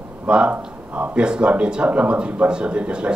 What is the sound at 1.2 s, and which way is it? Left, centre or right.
A man's voice, right.